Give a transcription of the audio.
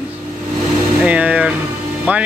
And my